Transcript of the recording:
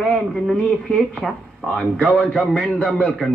Hands in the near future. I'm going to mend the milking.